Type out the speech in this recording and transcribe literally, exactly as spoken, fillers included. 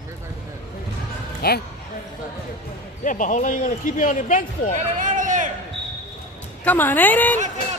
Huh? Yeah, but how long are you gonna keep it on the bench for? Get it out of there! Come on, Aiden.